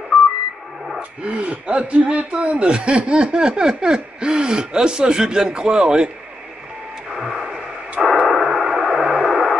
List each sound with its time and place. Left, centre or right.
1.2 s speech: right
7.1 s radio: centre
8.3 s a sound: centre